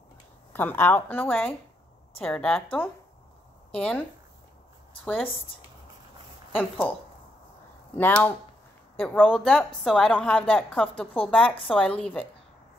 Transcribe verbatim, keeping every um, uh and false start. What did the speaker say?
Come out and away, pterodactyl, in, twist, and pull. Now it rolled up, so I don't have that cuff to pull back, so I leave it.